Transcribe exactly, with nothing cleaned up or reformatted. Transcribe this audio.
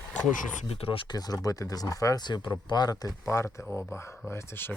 Хочу собі трошки зробити дезінфекцію, пропарити, парити оба. Бачите, що.